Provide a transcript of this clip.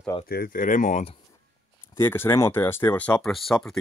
Tā tie remonti. Tie, kas remontējās, tie var sapratīs.